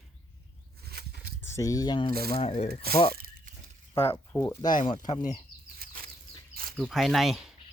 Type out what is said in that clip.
สียังแบบว่าเคาะ ประผุได้หมดครับนี่ อยู่ภายใน